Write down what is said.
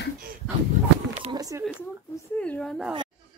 Tu m'as sérieusement poussé, Johanna.